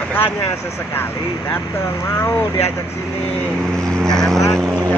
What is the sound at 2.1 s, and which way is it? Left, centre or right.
Speech, left.